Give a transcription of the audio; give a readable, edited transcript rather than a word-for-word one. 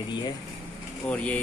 दी है। और ये।